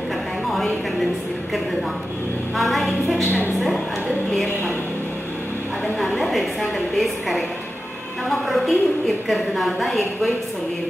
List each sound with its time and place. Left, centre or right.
2.5 s a woman's voice: centre
3.3 s a woman's voice: left
3.5 s a woman's voice: centre
6.1 s a woman's voice: centre